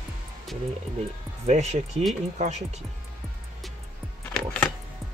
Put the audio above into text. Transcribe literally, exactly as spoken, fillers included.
Ele, ele veste aqui e encaixa aqui. Top.